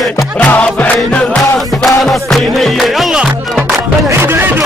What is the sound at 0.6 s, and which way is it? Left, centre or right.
Music, centre.